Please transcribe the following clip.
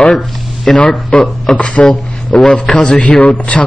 An art book full of Kazuhiro